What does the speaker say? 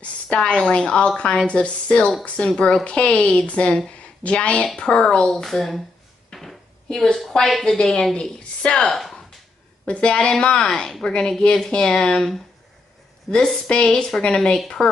Styling all kinds of silks and brocades and giant pearls, and he was quite the dandy. So, with that in mind, we're going to give him this space. We're going to make